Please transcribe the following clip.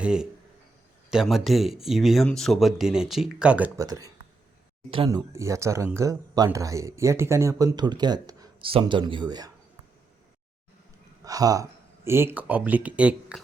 आहे, त्यामध्ये EVM सोबत देण्याची कागदपत्रे. मित्रांनो, याचा रंग पांढरा आहे. या ठिकाणी आपण थोडक्यात समजावून घेऊया. हा 1/1.